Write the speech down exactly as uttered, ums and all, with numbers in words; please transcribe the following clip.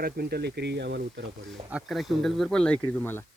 अकरा क्विंटल एकरी आम्हाला उतारा पडला. अकरा क्विंटल जर पडला एकरी तुम्हाला.